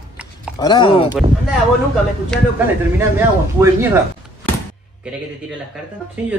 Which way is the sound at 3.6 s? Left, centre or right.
Centre.